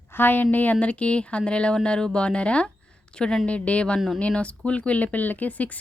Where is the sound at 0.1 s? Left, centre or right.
Left.